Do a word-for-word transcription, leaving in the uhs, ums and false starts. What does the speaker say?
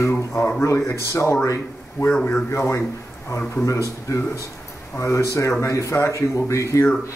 Uh, really accelerate where we are going uh, to permit us to do this. Uh, as I say, our manufacturing will be here.